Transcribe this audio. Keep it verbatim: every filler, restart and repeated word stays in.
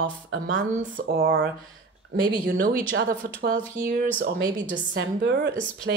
A month, or maybe you know each other for twelve years, or maybe December is playing.